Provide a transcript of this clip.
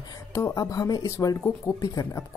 तो अब हमें इस वर्ड को कॉपी करना। अब